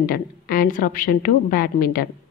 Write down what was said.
Answer option 2, badminton.